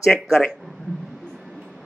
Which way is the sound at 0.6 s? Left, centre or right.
Centre.